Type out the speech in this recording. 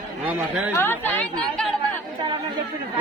సాయంత్రం.